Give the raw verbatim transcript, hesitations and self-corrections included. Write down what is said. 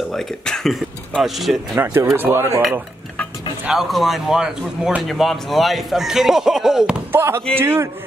I like it. Oh shit, I knocked over his water bottle. It's alkaline water. It's worth more than your mom's life. I'm kidding. Oh, fuck, dude.